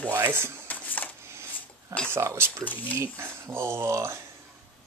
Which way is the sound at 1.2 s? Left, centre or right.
Right.